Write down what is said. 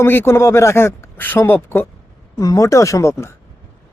কি কোনোভাবে রাখা সম্ভব? মোটেও সম্ভব না।